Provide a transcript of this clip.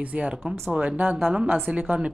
ஈஸியாக இருக்கும். ஸோ என்ன இருந்தாலும் சிலிக்கான்.